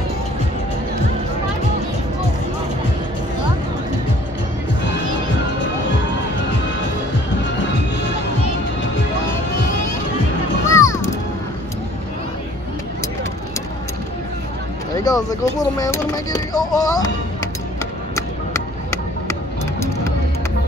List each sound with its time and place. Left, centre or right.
10.7 s music: centre
15.0 s speech: centre